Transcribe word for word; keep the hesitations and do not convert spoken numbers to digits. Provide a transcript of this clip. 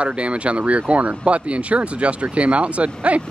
Water damage on the rear corner. But the insurance adjuster came out and said, hey,